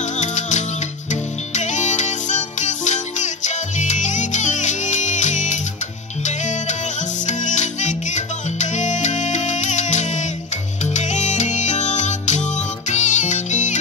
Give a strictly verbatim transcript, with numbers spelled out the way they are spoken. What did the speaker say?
तेरे संग संग चली गई मेरे हंसने की बातें, मेरी आंखों के।